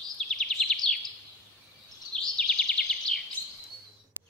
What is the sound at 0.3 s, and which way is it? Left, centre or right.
Bird vocalization, centre.